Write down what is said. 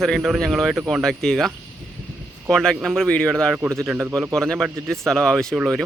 അറിയേണ്ടവർ ഞങ്ങളുമായിട്ട് contact ചെയ്യുക. Contact number വീഡിയോയുടെ താഴെ കൊടുത്തിട്ടുണ്ട്. അതുപോലെ കുറഞ്ഞ ബഡ്ജറ്റിൽ സ്ഥലം ആവശ്യമുള്ളവരും.